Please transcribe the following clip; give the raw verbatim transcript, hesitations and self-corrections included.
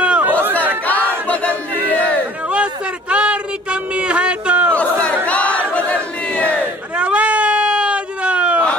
वो सरकार बदलनी है। अरे वो सरकार निकम्मी है तो वो सरकार बदलनी है। अरे आवाज दो।